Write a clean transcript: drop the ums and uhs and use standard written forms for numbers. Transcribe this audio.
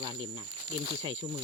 ว่าเล่มน่ะเล่มที่ใส่ซุมือ